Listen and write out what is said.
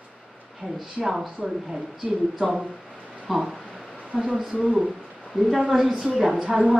很孝顺，很尽忠，他说师父，人家都去吃两餐饭。